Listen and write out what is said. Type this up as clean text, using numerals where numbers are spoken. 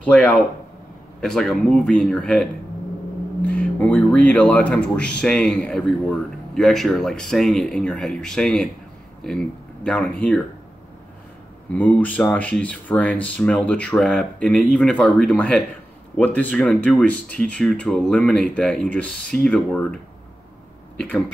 Play out as like a movie in your head. When we read, a lot of times we're saying every word. You actually are like saying it in your head. You're saying it down in here. Musashi's friend smelled a trap. And even if I read in my head, what this is going to do is teach you to eliminate that. You just see the word. It